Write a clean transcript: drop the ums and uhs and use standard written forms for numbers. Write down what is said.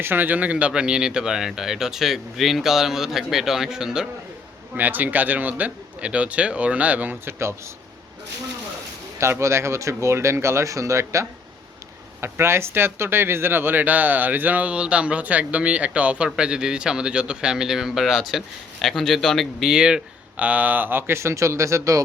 জন্য কিন্তু আপনারা নিয়ে নিতে পারেন এটা। এটা হচ্ছে গ্রিন কালারের মধ্যে থাকবে, এটা অনেক সুন্দর ম্যাচিং কাজের মধ্যে। এটা হচ্ছে ওড়না এবং হচ্ছে টপস। তারপর দেখা হচ্ছে গোল্ডেন কালার, সুন্দর একটা। আর প্রাইসটা এতটাই রিজনেবল, এটা রিজনেবল বলতে আমরা হচ্ছে একদমই একটা অফার প্রাইসে দিয়ে দিচ্ছি আমাদের যত ফ্যামিলি মেম্বাররা আছেন। এখন যেহেতু অনেক বিয়ের অকেশন চলতেছে, তো।